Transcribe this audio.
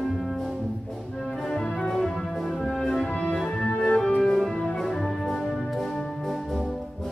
(no speech)